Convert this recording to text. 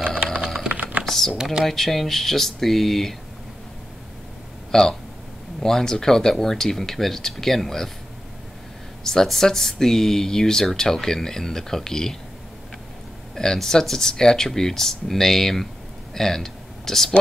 So what did I change? Just the, oh, lines of code that weren't even committed to begin with. So that sets the user token in the cookie and sets its attributes name and display.